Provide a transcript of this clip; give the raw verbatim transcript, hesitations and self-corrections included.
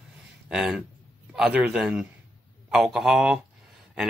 And other than alcohol and